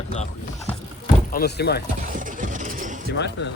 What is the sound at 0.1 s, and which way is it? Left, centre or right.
Speech, left.